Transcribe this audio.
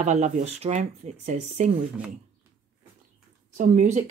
I love your strength. It says, sing with me. So music.